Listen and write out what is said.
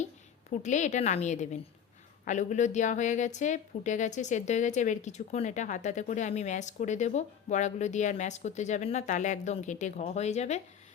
ফুটলে এটা নামিয়ে দেবেন। আলুগুলো দেওয়া হয়ে গেছে, ফুটে গেছে, সেদ্ধ হয়ে গেছে। এবার কিছুক্ষণ এটা হাতাতে করে আমি ম্যাশ করে দেবো। বড়াগুলো দিয়ে আর ম্যাশ করতে যাবেন না, তাহলে একদম ঘেঁটে ঘ হয়ে যাবে।